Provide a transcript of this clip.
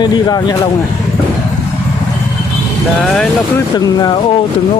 Đi vào nhà lồng này. Đấy, nó cứ từng ô từng ô.